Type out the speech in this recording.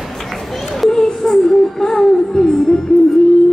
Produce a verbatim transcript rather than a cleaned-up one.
सबका प्यार तुम्हें।